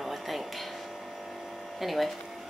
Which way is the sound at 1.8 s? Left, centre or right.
Centre.